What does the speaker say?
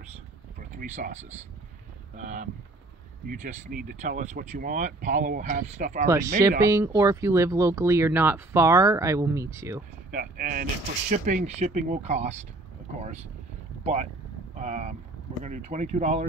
For 3 sauces. You just need to tell us what you want. Paula will have stuff already Plus made up. shipping, or if you live locally or not far, I will meet you. Yeah, and for shipping, shipping will cost, of course. But we're going to do $22.